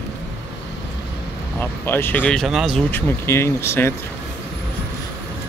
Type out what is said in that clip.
Rapaz, cheguei já nas últimas aqui, hein, no centro.